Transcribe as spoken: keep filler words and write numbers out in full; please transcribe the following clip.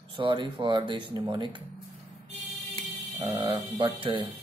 Sorry for this mnemonic, uh, but uh,